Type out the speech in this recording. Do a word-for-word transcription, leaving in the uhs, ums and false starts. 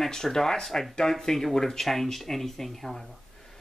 Extra dice. I don't think it would have changed anything, however.